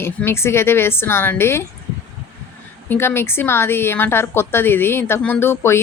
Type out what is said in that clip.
మిక్సీకి అయితే వేస్తున్నానండి. ఇంకా మిక్సీ మాది ఏమంటారు కొత్తది ఇది, ఇంతకుముందు పోయి.